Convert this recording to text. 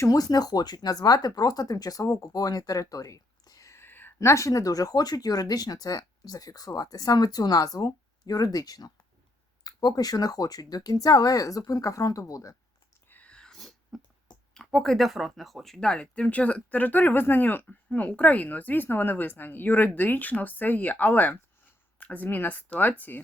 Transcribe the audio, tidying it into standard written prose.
Чомусь не хочуть назвати просто тимчасово окуповані території. Наші не дуже хочуть юридично це зафіксувати. Саме цю назву юридично. Поки що не хочуть до кінця, але зупинка фронту буде. Поки йде фронт, не хочуть. Далі. Території визнані, ну, Україною, звісно, вони визнані. Юридично все є, але зміна ситуації.